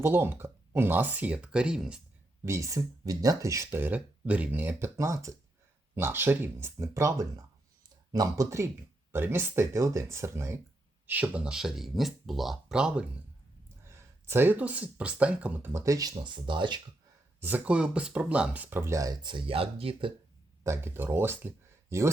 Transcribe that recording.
Головоломка. У нас є така рівність. 8 відняти 4 дорівнює 15. Наша рівність неправильна. Нам потрібно перемістити один сірник, щоб наша рівність була правильною. Це є досить простенька математична задачка, з якою без проблем справляються як діти, так і дорослі. І ось